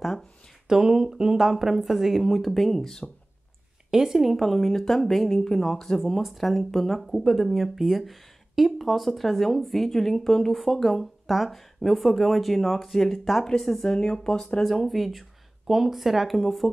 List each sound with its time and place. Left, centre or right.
0.7 s speech: centre
3.9 s speech: centre
6.2 s speech: centre
13.8 s speech: centre
16.3 s speech: centre